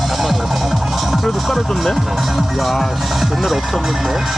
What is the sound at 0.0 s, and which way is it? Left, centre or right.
Music, centre.